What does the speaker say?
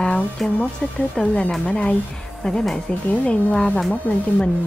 Vào chân móc xích thứ tư là nằm ở đây và các bạn sẽ kéo len qua và móc lên cho mình.